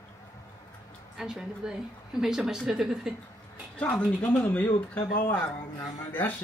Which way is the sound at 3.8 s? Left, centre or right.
Left.